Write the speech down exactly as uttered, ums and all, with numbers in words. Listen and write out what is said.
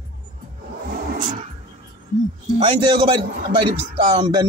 I ain't tell you go by, by the um, bend.